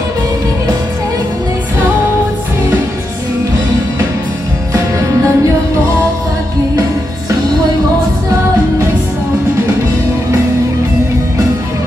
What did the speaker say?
避免，請你手支持，仍能讓我發現，曾為我傷的心意。